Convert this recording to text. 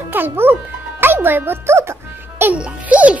كلبوب. أيوة يا بطوطة، إلا فيل.